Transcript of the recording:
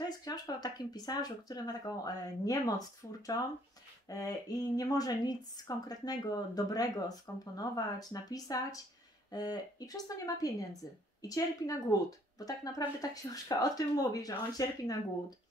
To jest książka o takim pisarzu, który ma taką niemoc twórczą i nie może nic konkretnego, dobrego skomponować, napisać i przez to nie ma pieniędzy. I cierpi na głód, bo tak naprawdę ta książka o tym mówi, że on cierpi na głód.